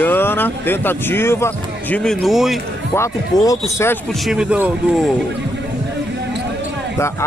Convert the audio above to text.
Ana, tentativa, diminui, 4 pontos, 7 pro time da.